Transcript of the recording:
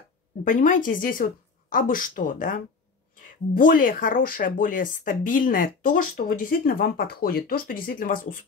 Понимаете, здесь вот абы что, да? Более хорошее, более стабильное, то, что вот действительно вам подходит, то, что действительно вас успокоит.